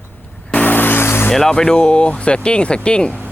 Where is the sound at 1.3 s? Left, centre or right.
Centre.